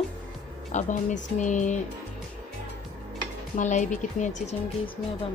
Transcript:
अब हम इसमें मलाई भी कितनी अच्छी जम गई इसमें। अब हम